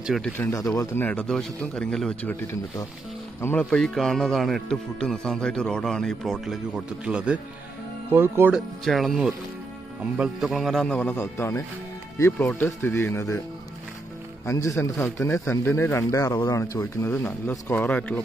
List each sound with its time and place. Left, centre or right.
0.5 s speech: left
0.9 s speech: left
1.2 s a man's voice: centre
3.7 s speech: centre
7.1 s speech: centre
8.1 s speech: right
8.8 s speech: centre
10.4 s speech: centre
10.9 s speech: left
11.1 s speech: left
12.9 s speech: left
14.4 s speech: left
17.8 s a man's voice: centre